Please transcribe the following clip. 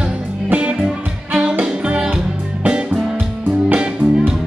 I will cry.